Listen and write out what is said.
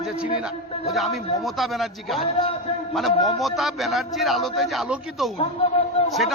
যে চিনি না, বলছে আমি মমতা ব্যানার্জিকে হারিয়েছি। মানে মমতা ব্যানার্জির আলোতে যে আলোকিত উনি, সেটা।